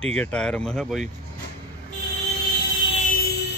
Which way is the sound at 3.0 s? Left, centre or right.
Left.